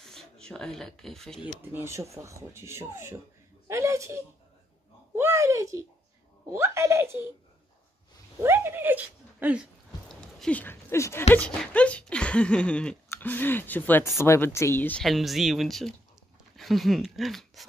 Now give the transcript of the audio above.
شو آلاء كيف هي الدنيا. شوف اخوتي، شوف شوف الاتي والاتي والاتي والاتي. شوفوا هاد الصبيبه تاهي شحال مزيون. شوف.